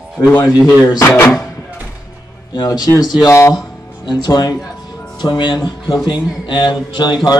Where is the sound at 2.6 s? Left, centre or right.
Left.